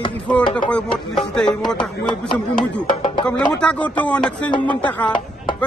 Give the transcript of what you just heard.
Il faut da koy mottali ci tey, moo tax mooy bisam bu mujj, comme la mu tàggatoo woon ak sëñ Muntaxa.